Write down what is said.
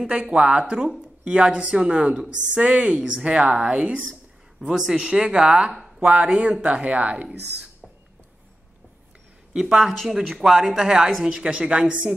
34 e adicionando R$ 6, você chega a R$ 40. E partindo de R$ 40, a gente quer chegar em